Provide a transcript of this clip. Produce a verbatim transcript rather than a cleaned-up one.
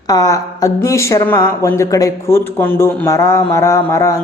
ಆ ಅಗ್ನಿ ಶರ್ಮ ಒಂದು ಕಡೆ ಕೂತ್ಕೊಂಡು ಮರ ಮರ ಮರ.